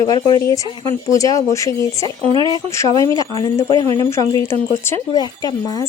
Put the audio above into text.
জোগাড় করে দিয়েছে। এখন পূজাও বসে গিয়েছে। ওনারা এখন সবাই মিলে আনন্দ করে হরিনাম সংকীর্তন করছেন। পুরো একটা মাস।